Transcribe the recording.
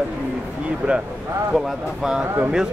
De fibra colada a vácuo, é o mesmo.